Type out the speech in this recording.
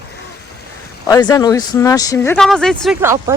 O yüzden uyusunlar şimdilik ama Zeyd sürekli altta.